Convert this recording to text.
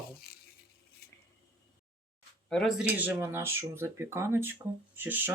Розріжемо нашу запіканочку чи.